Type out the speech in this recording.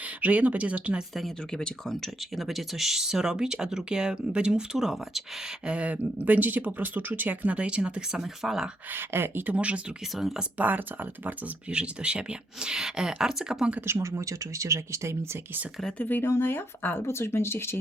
Że jedno będzie zaczynać zdanie, drugie będzie kończyć. Jedno będzie coś robić, a drugie będzie mu wtórować. Będziecie po prostu czuć, jak nadajecie na tych samych falach i to może z drugiej strony Was bardzo, ale to bardzo zbliżyć do siebie. Arcykapłanka też może mówić oczywiście, że jakieś tajemnice, jakieś sekrety wyjdą na jaw, albo coś będziecie chcieli.